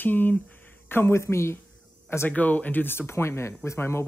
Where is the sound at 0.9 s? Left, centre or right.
Left.